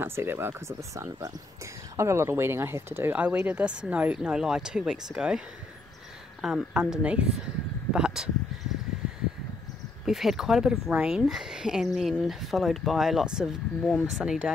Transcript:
Can't see that well because of the sun, but I've got a lot of weeding I have to do. I weeded this, no lie, 2 weeks ago, underneath, but we've had quite a bit of rain and then followed by lots of warm sunny days.